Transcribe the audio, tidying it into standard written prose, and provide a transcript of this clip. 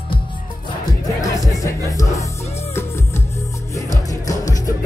Takip gelmezse sus. Bir vakit olmuştu.